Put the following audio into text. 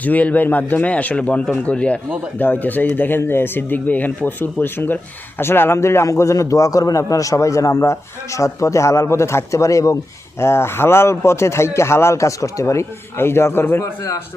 জুয়েল ভাইয়ের মাধ্যমে আসলে বন্টন করিয়া দেওয়া হইতেছে। এই যে দেখেন সিদ্দিক ভাই এখানে প্রচুর পরিশ্রম করে। আসলে আলহামদুলিল্লাহ আমাকে জন্য দোয়া করবেন আপনারা সবাই, যেন আমরা সৎ পথে হালাল পথে থাকতে পারি এবং হালাল পথে থাইকে হালাল কাজ করতে পারি, এই দোয়া করবেন।